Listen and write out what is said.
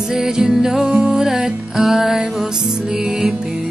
Did you know that I was sleeping?